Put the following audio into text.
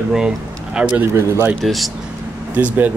Bedroom. I really, really like this. This bedroom.